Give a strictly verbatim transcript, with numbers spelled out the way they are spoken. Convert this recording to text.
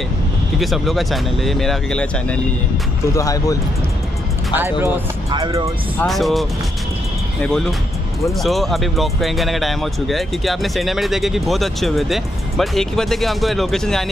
क्योंकि सब लोग का चैनल है ये, मेरा अकेला का चैनल नहीं है। तो तो हाय बोल। Hi bros. Hi bros. सो मैं बोलूँ? सो अभी ब्लॉग का एंड करने का टाइम हो चुका है, क्योंकि आपने सिनेमेटिक देखे कि बहुत अच्छे हुए थे, बट एक ही बात है कि हमको लोकेशन जानी।